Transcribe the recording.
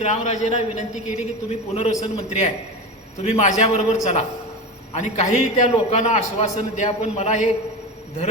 रामराजेला विनंती केली की तुम्ही पुनर्वसन मंत्री आहे, तुम्ही माझ्याबरोबर चला आणि काही त्या लोकांना आश्वासन द्या, पण मला हे धरण.